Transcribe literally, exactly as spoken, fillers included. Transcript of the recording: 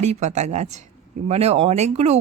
পাতা গাছ, মানে অনেকগুলো।